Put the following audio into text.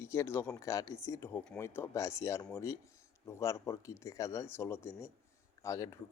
Ticket যখন কাটিছি ঢোকমই তো বেশি আর মরি। ঢোকার পর কি দেখা যায় চলো তিনি আগে ঢুক।